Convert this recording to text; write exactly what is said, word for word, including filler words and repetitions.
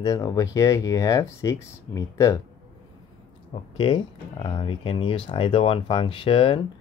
Then over here you have six meter. Okay, uh, we can use either one function.